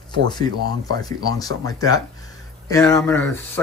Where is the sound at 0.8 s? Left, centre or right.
Centre.